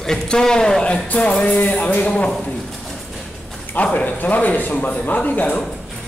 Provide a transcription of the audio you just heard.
Esto, a ver cómo lo explico. Ah, pero esto lo habéis hecho en matemáticas, ¿no?